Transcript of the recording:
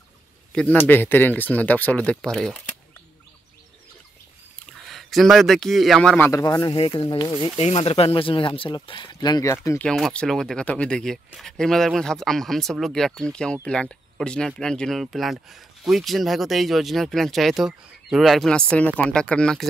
कितना बेहतरीन किस्म आप सब लोग देख पा रहे हो। किसान भाई देखिए ये हमारा मादर बागान है। किसान भाई यही मादर बागान में हम सब लोग प्लांट ग्राफ्टिंग किया हूँ, आप सब लोगों को देखा था अभी देखिए यही मादर बागान हम सब लोग ग्राफ्टिंग किया हूँ plant, original plant, genuine plant. कोई किसान भाई को तो यही ओरिजिनल प्लांट चाहिए तो जरूर आरिफ नर्सरी में कांटेक्ट करना।